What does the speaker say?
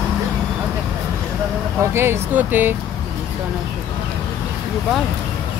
Okay, ස්තුතියි. You buy.